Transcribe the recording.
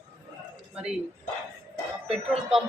మరి petrol pump.